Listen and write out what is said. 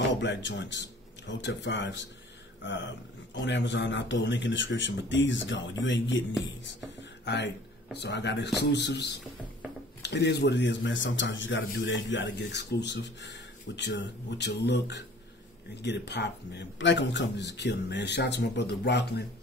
All black joints, Hotep 5s. On Amazon, I'll throw a link in the description, but these is gone. You ain't getting these. All right, so I got exclusives. It is what it is, man. Sometimes you got to do that. You got to get exclusive with your look and get it popping, man. Black owned companies are killing, man. Shout out to my brother Rockland.